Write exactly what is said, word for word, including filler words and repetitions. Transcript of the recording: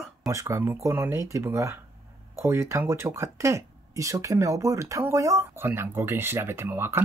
もしくは向こうのネイティブがこういう単語帳買って一生懸命覚える単語よ。こんなん語源調べてもわかん